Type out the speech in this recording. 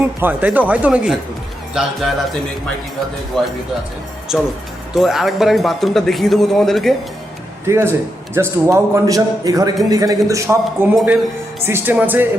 হয়, তাই তো? হয় তো নাকি? একদম। জাস্ট ডায়াল আছে, মেক মাই ট্রিপ আছে, গোয়াইবিবো আছে। চলো তো আরেকবার আমি বাথরুমটা দেখিয়ে দেবো তোমাদেরকে, ঠিক আছে? Just wow condition. এই ঘরে কিন্তু, এখানে কিন্তু সব কোমোটের সিস্টেম আছে।